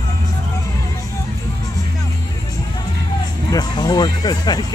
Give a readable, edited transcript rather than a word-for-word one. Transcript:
Yeah, we're good. Thank you.